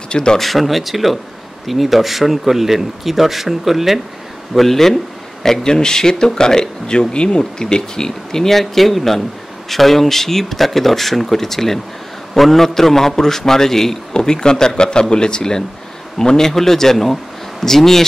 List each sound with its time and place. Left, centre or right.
0.1 s speech: left
0.4 s speech: centre
4.6 s speech: centre
8.5 s speech: centre